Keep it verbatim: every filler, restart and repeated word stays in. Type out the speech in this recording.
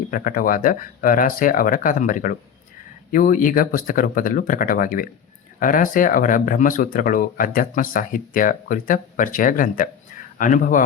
ಪ್ರಕಟವಾದ ಅರಾಸೆ ಅವರ ಕಾದಂಬರಿಗಳು. ಇವು ಈಗ ಪುಸ್ತಕ ರೂಪದಲ್ಲೂ ಪ್ರಕಟವಾಗಿವೆ. ಅರಾಸೆ ಅವರ ಬ್ರಹ್ಮಸೂತ್ರಗಳು ಅಧ್ಯಾತ್ಮ ಸಾಹಿತ್ಯ ಕುರಿತ ಪರಿಚಯ ಗ್ರಂಥ. ಅನುಭವ.